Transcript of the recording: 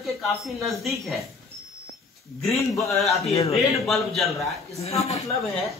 के काफी नजदीक है, green red bulb जल रहा है, इसका मतलब है।